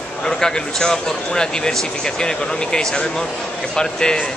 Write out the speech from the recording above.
Lorca que luchaba por una diversificación económica y sabemos que parte